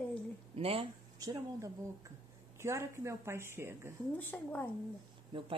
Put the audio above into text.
Ele. Né? Tira a mão da boca. Que hora que meu pai chega? Não chegou ainda. Meu pai.